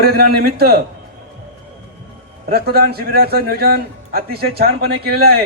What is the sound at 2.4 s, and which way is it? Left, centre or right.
A man's voice, right.